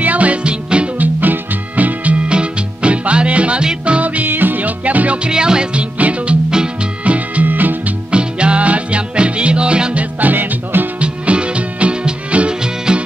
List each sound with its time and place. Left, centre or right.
0.0 s music: right
0.4 s music: right
0.9 s music: right
2.2 s music: right
5.3 s music: right
6.5 s music: right
7.1 s music: right
7.4 s music: right
8.1 s music: right
9.9 s music: right
11.0 s music: right